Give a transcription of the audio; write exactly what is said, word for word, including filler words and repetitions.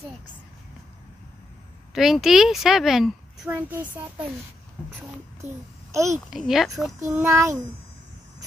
Six. Twenty-seven. Twenty-seven. Twenty-eight. Yep. Twenty-nine.